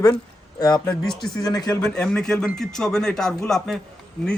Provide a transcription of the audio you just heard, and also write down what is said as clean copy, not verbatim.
আপনার বৃষ্টি সিজনে খেলবেন, এমনি খেলবেন, কিচ্ছু হবে না। এই টার্ফগুলো আপনি।